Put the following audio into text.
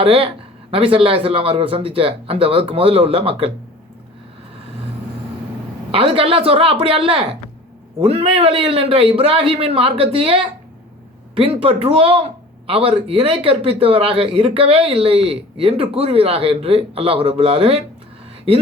நபி ஸல்லல்லாஹு அலைஹி வஸல்லம் அவர்கள் சந்தித்த அந்த அதுக்கு முதல்ல உள்ள மக்கள். அதுக்கு அல்லாஹ் சொல்கிறான், அப்படி அல்ல, உண்மை வழியில் நின்ற இப்ராஹிமின் மார்க்கத்தையே பின்பற்றுவோம், அவர் இணை கற்பித்தவராக இருக்கவே இல்லை என்று கூறுவீராக என்று அல்லாஹ் ரபுல் ஆலமீன்.